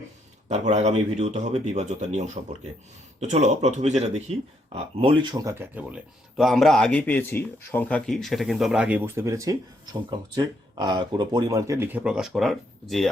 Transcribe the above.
তারপর আগামী ভিডিওতে হবে বিভাজ্যতার নিয়ম সম্পর্কে। তো চলো প্রথমে যেটা দেখি, মৌলিক সংখ্যা কাকে বলে। তো আমরা আগেই পেয়েছি সংখ্যা কি, সেটা কিন্তু আমরা আগেই বুঝতে পেরেছি। সংখ্যা হচ্ছে কোনো পরিমাণকে লিখে প্রকাশ করার যে